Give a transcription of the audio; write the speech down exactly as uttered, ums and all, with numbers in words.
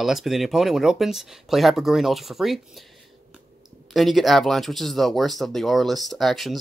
Less than the opponent when it opens. Play Hyper Green Ultra for free. And you get Avalanche, which is the worst of the Auralist actions.